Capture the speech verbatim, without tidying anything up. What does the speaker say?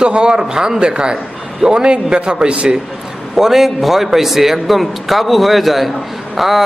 হওয়ার ভান দেখায়, অনেক ব্যথা পাইছে, অনেক ভয় পাইছে, একদম কাবু হয়ে যায়। আর।